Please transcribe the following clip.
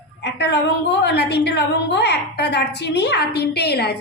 একটা লবঙ্গ না, তিনটে লবঙ্গ, একটা দারচিনি আর তিনটে এলাচ।